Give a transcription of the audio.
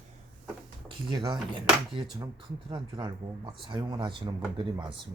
기계가 옛날 기계처럼 튼튼한 줄 알고 막 사용을 하시는 분들이 많습니다.